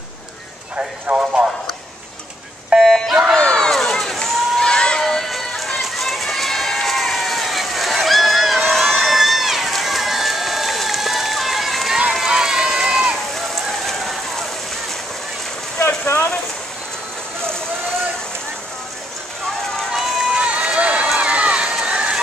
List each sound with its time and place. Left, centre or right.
0.7 s speech: right
2.7 s a sound: right
3.3 s crowd: centre
5.0 s run: centre
13.3 s rain on surface: centre
19.9 s run: centre
20.3 s run: right